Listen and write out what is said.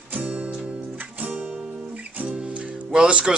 Well, this goes